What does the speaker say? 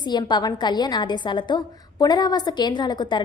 CM Pawan Kalyan ఆదేశాలతో పునరావాస కేంద్రాలకు.